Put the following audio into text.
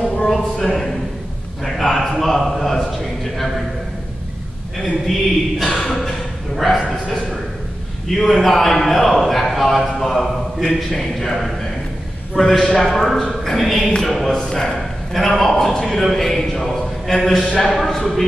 World sing that God's love does change everything. And indeed, the rest is history. You and I know that God's love did change everything. For the shepherds, an angel was sent, and a multitude of angels, and the shepherds would be